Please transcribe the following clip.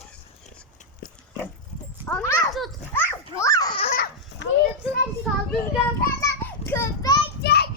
Hamide tut. Hamide tut, saldırgan. Köpek.